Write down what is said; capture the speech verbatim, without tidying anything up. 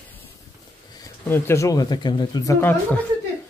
Воно тяжеле таке, блядь, тут закатка. Ну, Ну, що ти?